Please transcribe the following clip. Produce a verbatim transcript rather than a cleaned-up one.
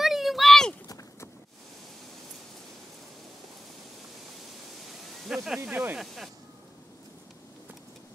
Running away! Lewis, what are you doing?